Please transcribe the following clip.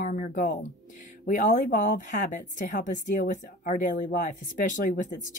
Harm your goal. We all evolve habits to help us deal with our daily life, especially with its